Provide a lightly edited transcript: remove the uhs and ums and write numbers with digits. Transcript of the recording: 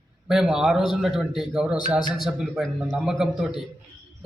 మేము ఆ రోజు ఉన్నటువంటి గౌరవ శాసనసభ్యులపైన ఉన్న నమ్మకంతో.